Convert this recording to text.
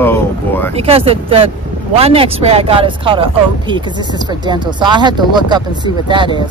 Oh boy. Because the one x-ray I got is called an OP, because this is for dental. So I have to look up and see what that is.